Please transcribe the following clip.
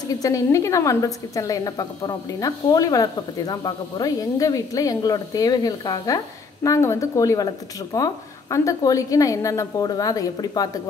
Kitchen. இன்றைக்கி நம்ம அன்பர்ஸ் கிச்சனில் என்ன பார்க்க போகிறோம் அப்படின்னா, கோழி வளர்ப்பை பற்றி தான் பார்க்க போகிறோம். எங்கள் வீட்டில் எங்களோட தேவைகளுக்காக நாங்கள் வந்து கோழி வளர்த்துட்ருக்கோம். அந்த கோழிக்கு நான் என்னென்ன போடுவேன், அதை எப்படி பார்த்துக்குவேன்.